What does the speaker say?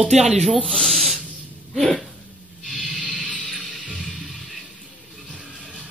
Les gens.